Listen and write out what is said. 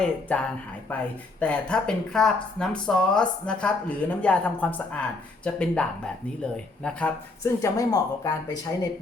ๆ จางหายไป แต่ถ้าเป็นคราบน้ำซอสนะครับหรือน้ำยาทำความสะอาดจะเป็นด่างแบบนี้เลยนะครับ ซึ่งจะไม่เหมาะกับการไปใช้ใน